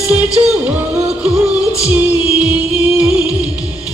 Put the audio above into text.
随着我哭泣。